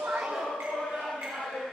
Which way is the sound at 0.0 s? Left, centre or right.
Right.